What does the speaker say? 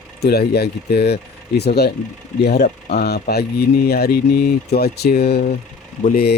Itulah yang kita risaukan. Diharap pagi ni, hari ni cuaca boleh.